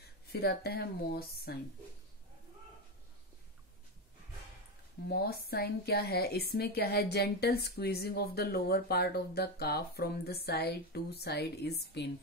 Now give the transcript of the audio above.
फिर आता है moss sign. Moss sign क्या है, इसमें क्या है, gentle squeezing of the lower part of the calf from the side to side is painful.